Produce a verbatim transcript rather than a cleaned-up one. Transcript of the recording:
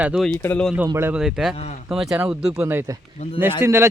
ಅದು ಈ ಕಡೆಲ್ಲೂ ಒಂದು ಹೊಂಬಾಳೆ ಬಂದೈತೆ, ತುಂಬ ಚೆನ್ನಾಗಿ ಉದ್ದಕ್ಕೆ ಬಂದೈತೆ. ನೆಕ್ಸ್ಟಿಂದೆಲ್ಲ.